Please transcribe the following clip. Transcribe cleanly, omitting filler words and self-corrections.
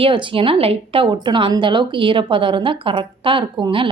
வச்சிங்கன்னா லைட்டாக ஒட்டணும். அந்த அளவுக்கு ஈரப்பதம் இருந்தால் கரெக்டாக இருக்குங்க.